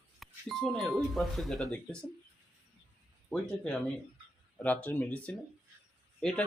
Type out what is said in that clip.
পিছনে ওই পাশে যেটা দেখতেছেন ওইটাকে আমি রাত্রের মেডিসিনে এটা।